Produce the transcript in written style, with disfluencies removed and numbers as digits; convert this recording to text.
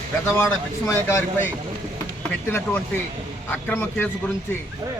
బెజవాడ భిక్షమయ్య గారిపై పెట్టినటువంటి అక్రమ కేసు గురించి.